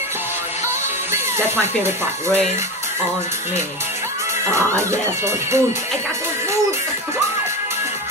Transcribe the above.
That's my favorite part. Rain on me. Ah, yes, those boots. I got those boots.